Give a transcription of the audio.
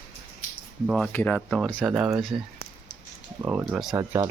આખી રાતનો વરસાદ આવે છે, બહુ જ વરસાદ ચાલુ.